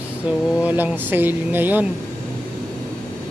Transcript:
So walang sale ngayon.